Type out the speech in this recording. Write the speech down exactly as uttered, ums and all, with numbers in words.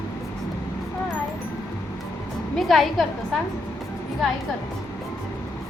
हाय. मी गाई करतो, सांग. मी गाई करतो.